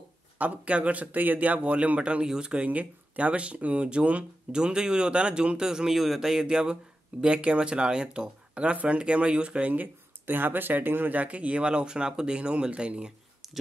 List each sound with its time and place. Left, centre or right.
0.4 s speech: right
2.7 s speech: right
4.5 s a man's voice: centre
9.7 s speech: right; by 13.1 s centre